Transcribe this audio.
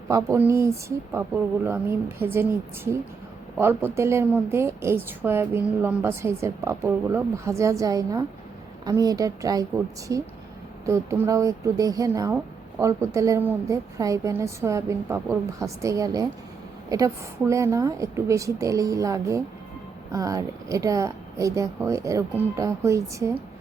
পাঁপড় নিয়েছি, পাঁপড়গুলো আমি ভেজে নিচ্ছি। অল্প তেলের মধ্যে এই সয়াবিন লম্বা সাইজের পাঁপড়গুলো ভাজা যায় না, আমি এটা ট্রাই করছি, তো তোমরাও একটু দেখে নাও। অল্প তেলের মধ্যে ফ্রাই প্যানে সয়াবিন পাঁপড় ভাজতে গেলে এটা ফুলে না, একটু বেশি তেলেই লাগে। আর এটা এই দেখো এরকমটা হয়েছে।